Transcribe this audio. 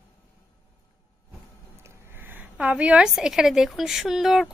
Viewers, এখানে দেখুন সুন্দর।